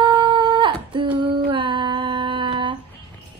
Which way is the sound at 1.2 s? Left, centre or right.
Centre.